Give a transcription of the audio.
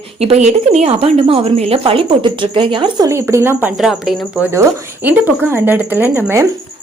இப்ப எதுக்கு நீ அபாண்டமா அவர் மேல பழி போட்டுட்டு இருக்க, யார் சொல்லி இப்படி எல்லாம் பண்ற அப்படின்னு போதும் இந்த பக்கம் அந்த இடத்துல நம்ம